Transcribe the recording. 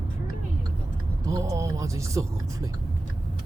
플레이 같은 거. 어, 맞아, 있어 그거 플레이.